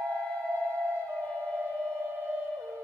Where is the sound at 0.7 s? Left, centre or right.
Right.